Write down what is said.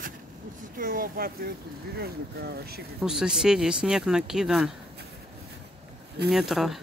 У соседей снег накидан метра.